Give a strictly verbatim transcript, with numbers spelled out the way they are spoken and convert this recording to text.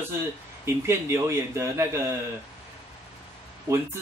就是影片留言的那个文字。